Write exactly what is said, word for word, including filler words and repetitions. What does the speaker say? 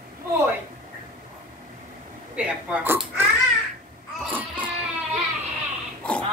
Oi. Peppa.